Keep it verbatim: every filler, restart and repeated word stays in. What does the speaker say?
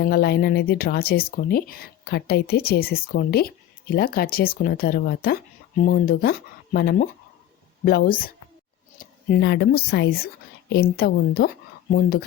Line అనేది draw చేసుకొని cut అయితే చేసేసుకోండి. ఇలా కట్ చేసుకున్న తర్వాత ముందుగా మనము బ్లౌజ్ నడుము సైజు ఎంత ఉందో ముందుగా.